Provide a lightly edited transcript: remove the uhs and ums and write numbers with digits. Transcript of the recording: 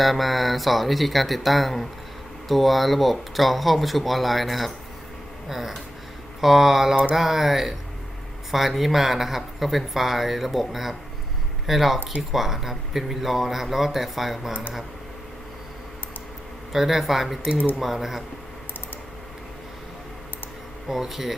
จะมาสอนวิธีการติดตั้ง ตัวระบบจองห้องประชุมออนไลน์นะครับ พอเราได้ ไฟล์นี้มานะครับ ก็เป็นไฟล์ระบบนะครับ ให้เราคลิกขวานะครับ เป็น WinRAR นะครับ แล้วก็แตกไฟล์ออกมานะครับ ก็จะได้ไฟล์ Meeting Room มานะครับ โอเค